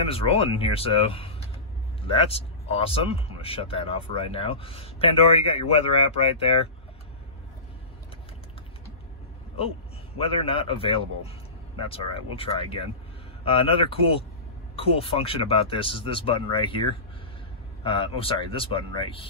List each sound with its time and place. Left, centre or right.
0.0 s speech: centre
10.1 s speech: centre